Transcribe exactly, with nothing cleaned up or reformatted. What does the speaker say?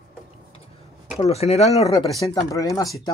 Por lo general no representan problemas si están